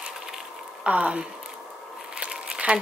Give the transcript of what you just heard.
ขั้น